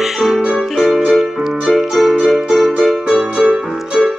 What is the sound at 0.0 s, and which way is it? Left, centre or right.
Music, centre.